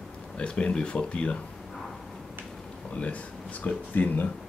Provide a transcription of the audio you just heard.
I expect him to be 40 lah, or less. It's quite thin.